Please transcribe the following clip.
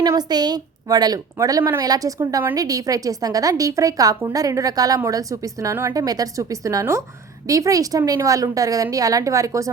నమస్తే. వడలు మనం ఎలా చేసుకుంటామండి? డీప్ ఫ్రై చేస్తాం కదా. డీప్ ఫ్రై కాకుండా రెండు రకాల మోడల్స్ చూపిస్తున్నాను, అంటే మెథడ్స్ చూపిస్తున్నాను. డీప్ ఫ్రై ఇష్టం లేని వాళ్ళు ఉంటారు కదండి, అలాంటి వారి కోసం.